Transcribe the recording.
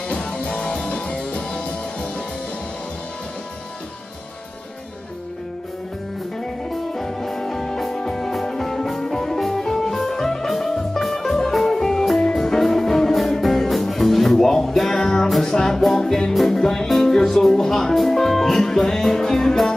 You walk down the sidewalk and you think you're so hot. You think you got